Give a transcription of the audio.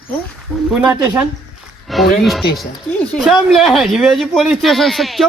Puna station? Police station. શેમ લે હેજી veggie police station સચ્ચો.